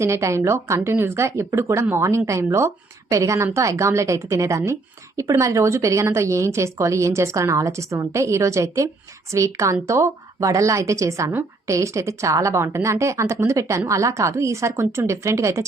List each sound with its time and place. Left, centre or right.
0.0 s a woman's voice: right